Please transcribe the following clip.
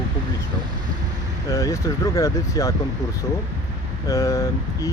Publiczną. Jest to już druga edycja konkursu i